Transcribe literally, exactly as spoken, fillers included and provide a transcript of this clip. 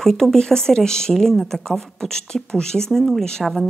Които биха се решили на такова почти пожизнено лишаване.